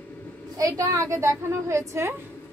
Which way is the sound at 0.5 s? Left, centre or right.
Right.